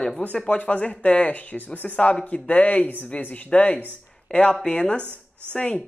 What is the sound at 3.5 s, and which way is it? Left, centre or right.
Speech, left.